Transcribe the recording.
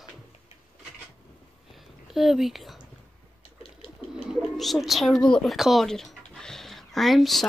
There we go. I'm so terrible at recording. I'm sorry.